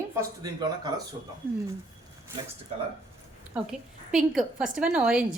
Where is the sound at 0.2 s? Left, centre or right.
Centre.